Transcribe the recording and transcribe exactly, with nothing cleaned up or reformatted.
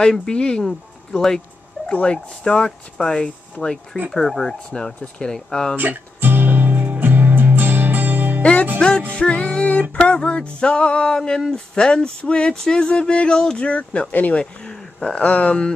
I'm being, like, like, stalked by, like, tree perverts now. Just kidding. Um... It's the tree pervert song, and Fence Witch is a big old jerk. No, anyway, um...